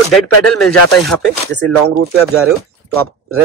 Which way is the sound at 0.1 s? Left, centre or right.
Centre.